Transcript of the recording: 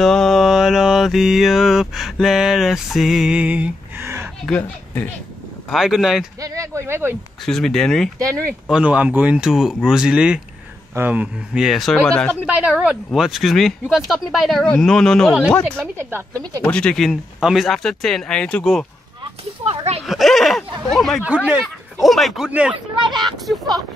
Lord of the earth, let us sing. Hi, good night. Denry, where going? Where going? Excuse me, Denry? Denry. Oh no, I'm going to Gros Islet. Yeah, sorry about that. You can stop me by the road. What? Excuse me? You can stop me by the road. No, no, no. Hold on, What? Let me take that. Let me take What you taking? It's after 10. I need to go. I asked you for a ride. Eh! Oh my goodness! Oh my goodness! What ride I asked you for?